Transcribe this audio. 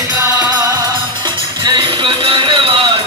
जय।